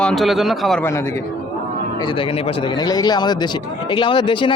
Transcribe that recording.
অঞ্চলের জন্য খাবার পায় না দিকে। এই যে দেখেন, এই পাশে দেখেন, এগুলো আমাদের দেশি, এগুলো আমাদের দেশি না।